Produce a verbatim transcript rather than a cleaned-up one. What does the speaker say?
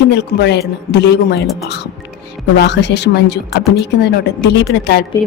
നിൽക്കുമ്പോഴായിരുന്നു ദിലീപുമായുള്ള വിവാഹം. വിവാഹശേഷം മഞ്ജു അഭിനയിക്കുന്നതിനോട് ദിലീപിന് താല്പര്യം.